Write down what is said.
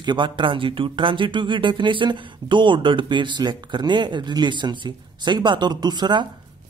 इसके बाद transitive, transitive की डेफिनेशन दो ordered pair select करने रिलेशन से, सही बात। और दूसरा